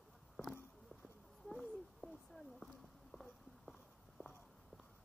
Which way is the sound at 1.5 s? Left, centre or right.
Centre.